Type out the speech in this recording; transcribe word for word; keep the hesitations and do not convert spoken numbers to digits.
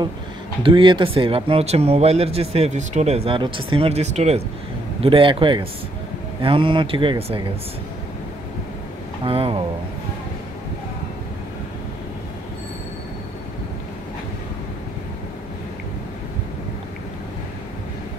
দুই ইয়েতে সেভ, আপনার হচ্ছে মোবাইলের যে সেভ স্টোরেজ আর হচ্ছে সিমের যে স্টোরেজ, দুটো এক হয়ে গেছে। এখন মনে হয় ঠিক হয়ে গেছে, I guess. O.